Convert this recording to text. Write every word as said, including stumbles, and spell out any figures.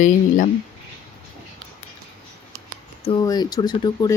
নিলাম। তো ছোটো ছোটো করে।